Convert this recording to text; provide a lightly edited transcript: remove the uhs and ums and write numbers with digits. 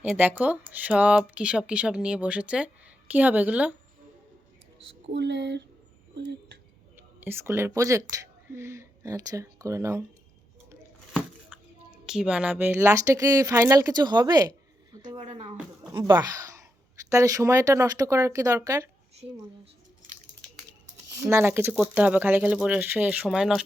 এ দেখো সব কী সব কী সব নিয়ে বসেছে। কি হবে এগুলো? স্কুলের প্রজেক্ট। স্কুলের প্রজেক্ট? আচ্ছা করে নাও। কি বানাবে লাস্টে? কি ফাইনাল কিছু হবে? হতে পারে, না হতে পারে। বাহ, তাহলে সময়টা নষ্ট করার কি দরকার? সেই মজা আছে। না না, কিছু করতে হবে, খালি খালি বসে সময় নষ্ট।